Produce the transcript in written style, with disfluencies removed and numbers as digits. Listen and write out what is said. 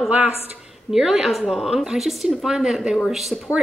Last nearly as long. I just didn't find that they were supportive.